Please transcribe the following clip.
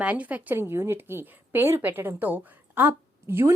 Manufacturing యూనిట్కి పేరు పెట్టడంతో ఆ యూనిట్.